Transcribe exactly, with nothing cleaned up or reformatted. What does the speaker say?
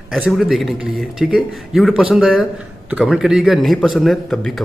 ऐसे वीडियो देखने के लिए, ठीक है। ये वीडियो पसंद आया तो कमेंट करिएगा, नहीं पसंद है तब भी।